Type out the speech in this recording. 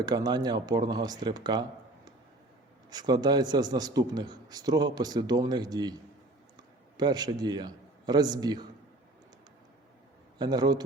Виконання опорного стрибка складається з наступних строго послідовних дій. Перша дія – розбіг.